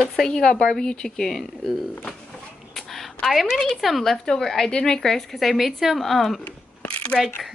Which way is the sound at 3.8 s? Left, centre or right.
Centre.